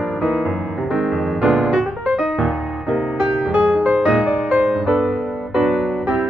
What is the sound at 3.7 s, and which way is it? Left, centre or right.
Music, right.